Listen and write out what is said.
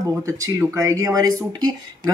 बहुत अच्छी लुक आएगी हमारे सूट की।